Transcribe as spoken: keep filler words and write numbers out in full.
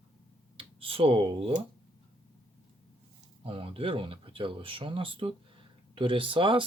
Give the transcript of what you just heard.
Соло. О, дві руни потягло. Що у нас тут? Турісас.